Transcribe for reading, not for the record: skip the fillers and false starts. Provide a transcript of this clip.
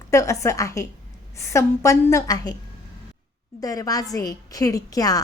असं आहे, संपन्न आहे. दरवाजे, खिडक्या.